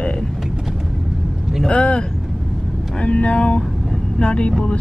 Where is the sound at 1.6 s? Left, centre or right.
Left.